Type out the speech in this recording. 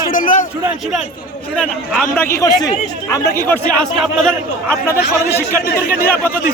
শুনেন শুনেন শুনেন, আমরা কি করছি আজকে আপনাদের কলেজের শিক্ষার্থীদেরকে নিরাপত্তা দিচ্ছি।